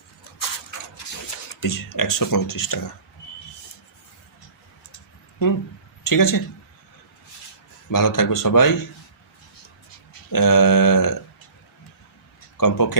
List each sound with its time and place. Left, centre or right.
1.6 s speech: left
6.0 s speech: left
7.9 s speech: left
10.1 s a sound: left
12.5 s speech: left